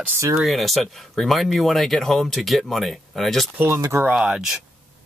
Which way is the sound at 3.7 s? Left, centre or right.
Right.